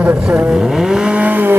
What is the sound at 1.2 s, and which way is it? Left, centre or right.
Speech, right.